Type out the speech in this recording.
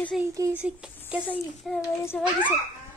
Soy.